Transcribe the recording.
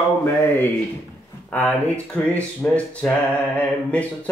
Made, and it's Christmas time. Mistletoe.